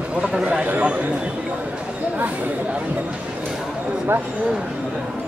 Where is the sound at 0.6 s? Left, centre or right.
Right.